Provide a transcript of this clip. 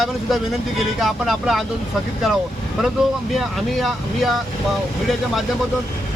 साहेबांनी सुद्धा विनंती केली की आपण आपलं आंदोलन स्थगित करावं, परंतु मी या मीडियाच्या माध्यमातून.